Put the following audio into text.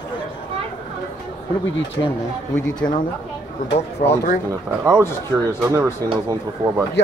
When do we do 10, man? Can we do 10 on that? For both? For all three? I was just curious. I've never seen those ones before, but. Yeah.